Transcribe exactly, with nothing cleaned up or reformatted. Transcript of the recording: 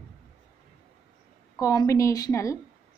Combinational.